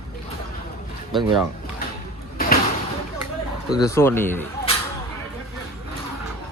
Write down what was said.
เบิ่งพี่น้อง เบิ่งแต่โซนนี่